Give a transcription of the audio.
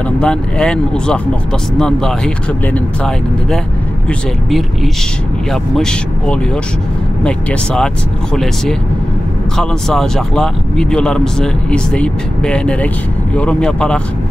Yanından en uzak noktasından dahi kıblenin tayininde de güzel bir iş yapmış oluyor Mekke Saat Kulesi. Kalın sağlıcakla, videolarımızı izleyip beğenerek, yorum yaparak.